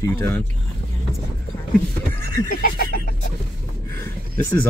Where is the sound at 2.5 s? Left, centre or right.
Left.